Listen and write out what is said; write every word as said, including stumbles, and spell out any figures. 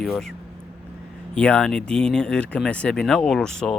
Yani dini, ırkı, mezhebi ne olursa.